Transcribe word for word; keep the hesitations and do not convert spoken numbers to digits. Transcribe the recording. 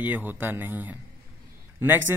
ये होता नहीं है। नेक्स्ट।